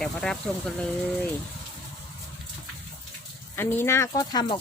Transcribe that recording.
ดี๋ยวมารับชมกันเลย อันนี้หน้าก็ทำออก